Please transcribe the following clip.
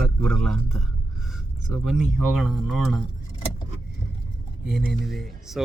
ಬರಲ್ಲ ಅಂತ. ಸೊ ಬನ್ನಿ ಹೋಗೋಣ, ನೋಡೋಣ ಏನೇನಿದೆ. ಸೊ.